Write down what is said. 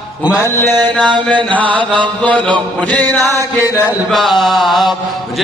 وملينا من هذا الظلم وجيناك إلى الباب.